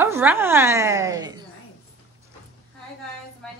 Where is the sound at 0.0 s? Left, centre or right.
Centre.